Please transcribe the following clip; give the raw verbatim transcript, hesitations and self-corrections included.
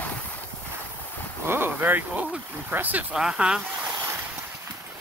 Oh, very, oh, impressive. Uh-huh.